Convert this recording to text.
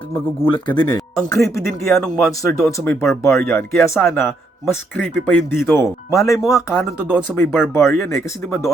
Magugulat ka din eh. Ang creepy din kaya ng monster doon sa may Barbarian, kaya sana mas creepy pa yun dito. Malay mo nga canon to doon sa may Barbarian eh, kasi di ba doon